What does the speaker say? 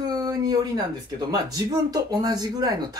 によりなんですけど、まあ自分と同じぐらいの